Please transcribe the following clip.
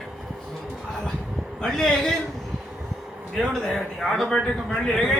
అలా మళ్ళీ అగైన్ దేవుడి దయ, ఆటోమేటిక్గా మళ్ళీ అగైన్.